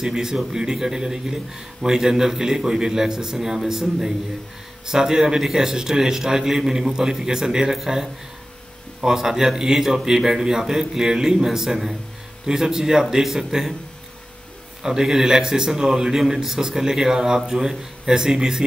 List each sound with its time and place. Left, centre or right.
0.0 s a man's voice: centre
4.8 s a man's voice: centre
14.8 s a man's voice: centre